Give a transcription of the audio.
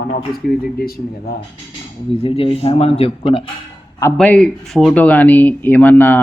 మన ఆఫీస్కి విజిట్ చేసింది కదా. విజిట్ చేసినాక మనం చెప్పుకున్న అబ్బాయి ఫోటో కానీ ఏమన్నా.